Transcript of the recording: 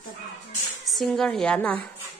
Singer hi a na.